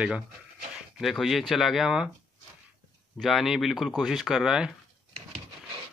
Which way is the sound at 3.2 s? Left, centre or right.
Centre.